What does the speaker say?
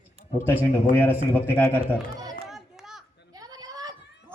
पुढचा चेंडू, बघूया रसिक भक्ते काय करतात.